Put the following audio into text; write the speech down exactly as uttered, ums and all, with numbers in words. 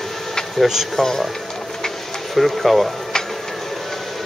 Yoshikawa, Furukawa.